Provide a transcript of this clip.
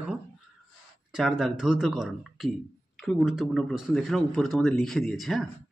দেখো 4 দাগ, ধৌতকরণ কি? খুব গুরুত্বপূর্ণ প্রশ্ন, দেখে নাও উপরে তোমাদের লিখে দিয়েছি। হ্যাঁ।